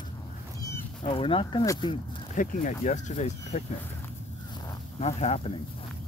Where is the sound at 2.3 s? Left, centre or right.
Left.